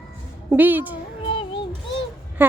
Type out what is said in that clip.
বীজ। হ্যাঁ।